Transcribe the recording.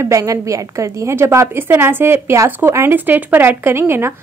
बैंगन भी ऐड कर दिए हैं। जब आप इस तरह से प्याज को एंड स्टेज पर ऐड करेंगे ना,